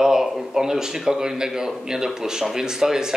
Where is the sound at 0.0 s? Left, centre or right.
Centre.